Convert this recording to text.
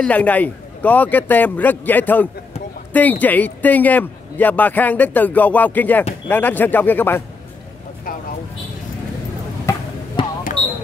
Lần này có cái tem rất dễ thương, Tiên chị, Tiên em và bà Khang đến từ Gò Quao, Kiên Giang đang đánh sân trong nha các bạn.